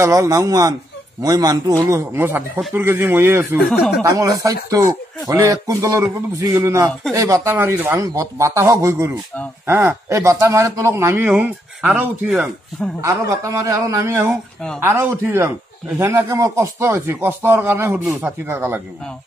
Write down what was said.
হ'ল নাওমান মই মানুহটো হলো, মোৰ 60-70 কেজি ময়ে আছো, তামোল 60 হ'লে 1 কুইণ্টলৰ ওপৰত গুচি গ'লো না। এই বাটা মাৰি আমি বাতাহক ভয় কৰো। হা, এই বাটা মাৰি তলক নামি আহো, আৰু উঠি যাওঁ, আৰু বাটা মাৰি আৰু নামি আহো, আৰু উঠি যাওঁ। সেনেকে মোৰ কষ্ট হৈছে, কষ্টৰ কাৰণে সুধিলো 60 টকা লাগিব।